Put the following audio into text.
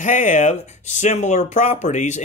Have similar properties.